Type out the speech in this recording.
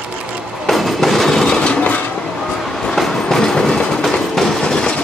(no speech)